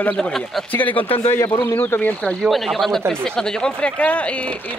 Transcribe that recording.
Hablando con ella. Sígale contando a ella por un minuto mientras yo Bueno, yo cuando yo compré acá,